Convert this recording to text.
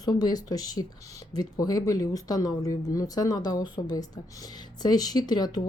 Особисто щит від погибелі устанавлюю. Ну, це треба особисто. Цей щит рятував.